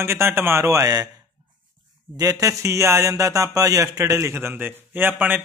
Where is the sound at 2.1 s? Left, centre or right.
Right.